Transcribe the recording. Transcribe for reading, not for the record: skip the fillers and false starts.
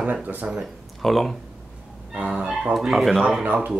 Got sunlight. How long? Probably half an hour to